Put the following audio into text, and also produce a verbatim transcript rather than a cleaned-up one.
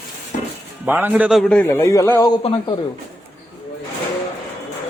ಭಾಳ ಅಂಗಡಿ ಅದಾವ ಬಿಡ್ರಿ ಇಲ್ಲೆಲ್ಲ. ಇವೆಲ್ಲ ಯಾವಾಗ ಓಪನ್ ಆಗ್ತಾವ್ರಿ ಇವು?